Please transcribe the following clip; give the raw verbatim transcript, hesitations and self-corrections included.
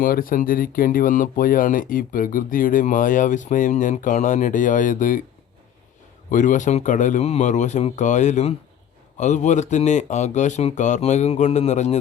മാറി സഞ്ചരിക്കേണ്ടി വന്നപ്പോഴാണ് ഈ പ്രകൃതിയുടെ മായാവിസ്മയം ഞാൻ കാണാനിടയായത്. ഒരു വശം കടലും മറുവശം കായലും അതുപോലെ തന്നെ ആകാശം കാർമേഘം കൊണ്ട് നിറഞ്ഞ.